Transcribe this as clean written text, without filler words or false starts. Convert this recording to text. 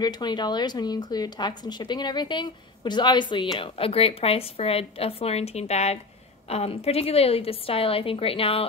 $20 when you include tax and shipping and everything, which is obviously, you know, a great price for a Florentine bag. Particularly this style, I think right now.